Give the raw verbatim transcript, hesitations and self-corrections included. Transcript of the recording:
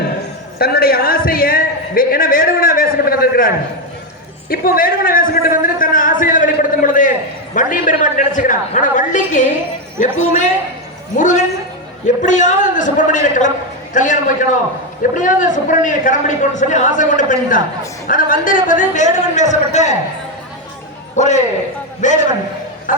தன்னுடைய ஆசையை, ஏன்னா வேடுவனா வேஷப்பட்டு வந்திருக்கிறான். இப்போ வேடுவனா வேஷப்பட்டு வந்துட்டு தன் ஆசைகளை வெளிப்படுத்தும் பொழுது வள்ளியும் பெருமான் நினைச்சுக்கிறான். ஆனா வள்ளிக்கு எப்பவுமே முருகன் எப்படியாவது அந்த சுப்பிரமணியனை கலம் கல்யாணம் வைக்கணும், எப்படியாவது அந்த சுப்பிரமணியனை கரம் பிடிக்கணும்னு சொல்லி ஆசை கொண்ட பெண் தான். ஆனா வந்திருப்பது வேடுவன் வேஷப்பட்ட ஒரு வேடுவன்.